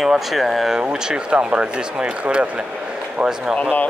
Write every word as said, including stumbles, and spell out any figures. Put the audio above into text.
Вообще, лучше их там брать, здесь мы их вряд ли возьмем. Она